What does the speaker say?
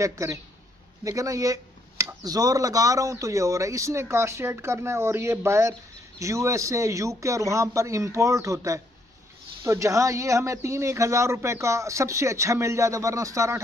Check करें, देखें ना, ये ज़ोर लगा रहा हूँ तो ये हो रहा है। इसने कास्ट्रेट करना है और ये बाहर USA, UK और वहाँ पर इंपोर्ट होता है। तो जहाँ ये हमें 3-1 हज़ार रुपये का सबसे अच्छा मिल जाता है, वरना 17-18।